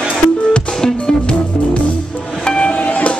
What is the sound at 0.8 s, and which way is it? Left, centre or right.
Music, left.